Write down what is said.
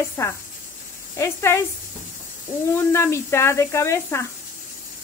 Esta es una mitad de cabeza.